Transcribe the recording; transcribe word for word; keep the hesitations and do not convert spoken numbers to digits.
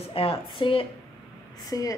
Out. See it? See it?